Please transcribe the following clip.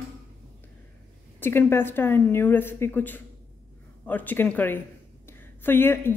Chicken pasta and new recipe कुछ, और chicken curry. सो ये।